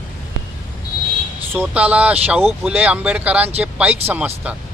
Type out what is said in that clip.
स्वतःला शाहू फुले आंबेडकरांचे पाईक समजतात.